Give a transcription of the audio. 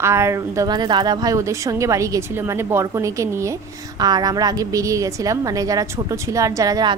আর তোমাদের দাদা ভাই ওদের সঙ্গে বাড়ি গেছিলো, মানে বরকনেকে নিয়ে। আর আমরা আগে বেরিয়ে গেছিলাম, মানে যারা ছোট ছিল আর যারা যারা।